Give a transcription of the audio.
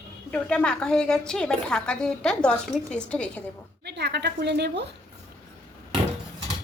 ডোটা মাখা হয়ে গেছে। এবার ঢাকা দিয়ে এটা 10 মিনিট রেস্টে রেখে দেবো। এবার ঢাকাটা খুলে নেব।